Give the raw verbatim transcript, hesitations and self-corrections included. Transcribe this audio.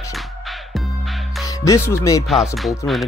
This was made possible through an